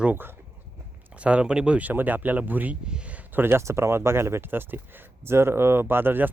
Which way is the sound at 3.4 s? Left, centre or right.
Right.